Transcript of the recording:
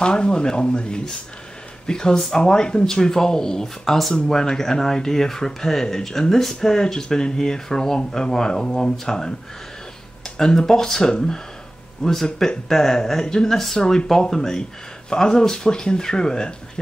Time limit on these because I like them to evolve as and when I get an idea for a page. And this page has been in here for a long time. And the bottom was a bit bare. It didn't necessarily bother me, but as I was flicking through it,